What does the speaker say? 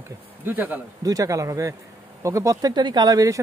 দুইটা কালার, দুইটা কালার হবে। ওকে, প্রত্যেকটারই কালার ভেরিয়েশন।